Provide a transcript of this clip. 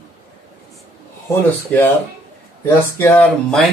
Whole square, a square minus.